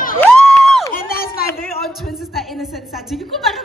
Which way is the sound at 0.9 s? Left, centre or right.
Left.